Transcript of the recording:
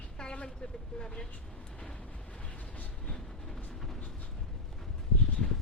చాలా మంది చూపిస్తున్నారు.